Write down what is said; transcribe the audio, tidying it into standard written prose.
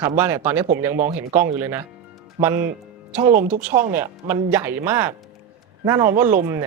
ครับว่าเนี่ยตอนนี้ผมยังมองเห็นกล้องอยู่เลยนะ มันช่องลมทุกช่องเนี่ยมันใหญ่มาก แน่นอนว่าลมเนี่ย